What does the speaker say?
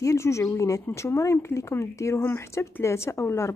ديال جوج عوينات. نتوما راه يمكن لكم ديروهم حتى بثلاثة او.